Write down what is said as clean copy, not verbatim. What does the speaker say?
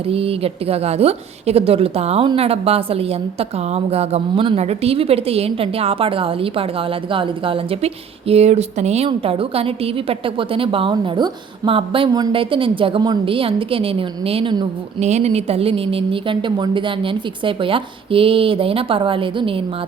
మరీ గట్టిగా కాదు. ఇక దొర్లుతా ఉన్నాడబ్బా. అసలు ఎంత కాముగా గమ్మునున్నాడు. టీవీ పెడితే ఏంటంటే ఆ పాడు కావాలి, ఈ పాడు కావాలి, అది కావాలి, ఇది కావాలని చెప్పి ఏడుస్తూనే ఉంటాడు. కానీ టీవీ పెట్టకపోతేనే బాగున్నాడు. మా అబ్బాయి మొండైతే నేను జగమొండి, అందుకే నేను నీ తల్లిని, నేను నీకంటే మొండిదాన్ని అని ఫిక్స్ అయిపోయా. ఏదైనా పర్వాలేదు, నేను మాత్రం.